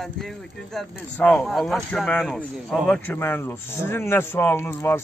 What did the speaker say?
Sağ ol, Allah köməyin olsun. Allah köməyiniz olsun. Sizin nə sualınız varsa.